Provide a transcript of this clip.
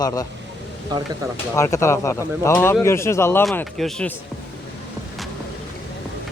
Arka taraflarda. Arka taraflarda. Tamam abi, görüşürüz. Allah'a emanet. Görüşürüz.